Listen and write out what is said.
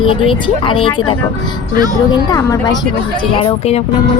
দিয়েছি। আর এই যে দেখো রুদ্র কিন্তু আমার পাশে বসেছিল, আর ওকে যখন আমি।